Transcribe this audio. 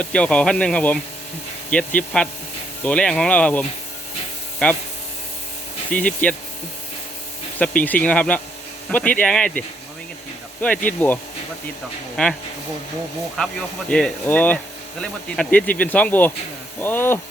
เกี่ยวเขาขั้นหนึ่งครับผม70พัดตัวแรกของเราครับผม ครับ47สปริงซิงนะครับเนาะว่าติดแอร์ง่ายติ มันไม่เงินติดดอก ด้วยติดบัว บ่ติดดอกโบ ฮะ โบโบโบครับอยู่บ่ติด เย่โอ้ ก็เลยบ่ติด อันติดสิเป็นสองบัวโอ้